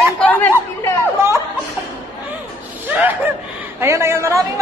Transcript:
And comment below. Ayun, ayun. Maraming